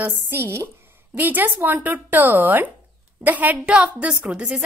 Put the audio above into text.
See, we just want to turn the head of the screw. This is